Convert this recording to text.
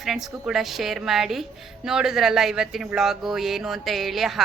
ಫ್ರೆಂಡ್ಸ್ಗೂ ಕೂಡ ಶೇರ್ ಮಾಡಿ. ನೋಡಿದ್ರಲ್ಲ ಇವತ್ತಿನ ವ್ಲಾಗು ಏನು ಅಂತ ಹೇಳಿ.